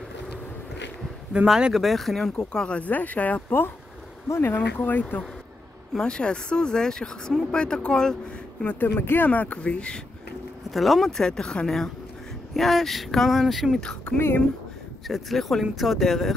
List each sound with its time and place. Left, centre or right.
1.3 s speech: centre
1.7 s speech: centre
2.5 s speech: centre
2.8 s speech: left
4.3 s speech: left
4.6 s speech: left
5.9 s speech: centre
8.6 s speech: left
9.3 s speech: left
10.7 s speech: centre
14.1 s speech: left
15.0 s speech: centre